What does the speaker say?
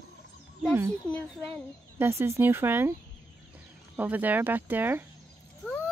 That's his new friend. That's his new friend? Over there, back there?